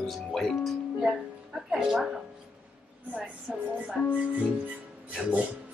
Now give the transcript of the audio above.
Losing weight. Yeah. Okay, wow. All right, so all that. And more.